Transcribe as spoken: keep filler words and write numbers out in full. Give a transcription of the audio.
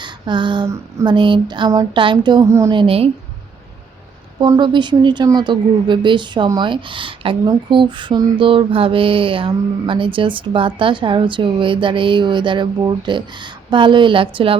মানে আমার টাইমটাও মনে নেই। পনেরো বিশ মিনিটের মতো ঘুরবে, বেশ সময়, একদম খুব সুন্দরভাবে, মানে জাস্ট বাতাস আর হচ্ছে ওয়েদার, এই ওয়েদারে বোটে ভালোই লাগছিলো।